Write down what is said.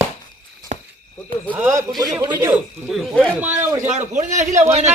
હા, ફૂટી ગયું, ફૂટી ગયું. ફોડી મારા ઓળશે. ફોડી નાખી લે.